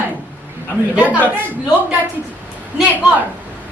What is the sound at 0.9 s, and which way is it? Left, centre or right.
Speech, centre.